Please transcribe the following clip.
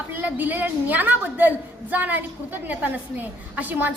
आपल्याला दिलेल्या ज्ञानाबद्दल जाण आणि कृतज्ञता नसणे अशी माणसं.